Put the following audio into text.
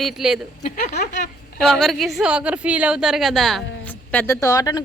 తెలియట్లేదు. ఒకరికి ఇస్తే ఒకరు ఫీల్ అవుతారు కదా. పెద్ద తోటను.